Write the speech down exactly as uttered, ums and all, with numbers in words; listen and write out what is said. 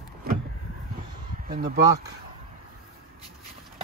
In the back.